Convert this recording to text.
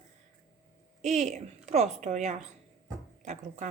І просто я так руками.